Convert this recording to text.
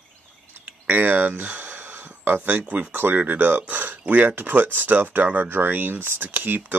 And I think we've cleared it up. We have to put stuff down our drains to keep the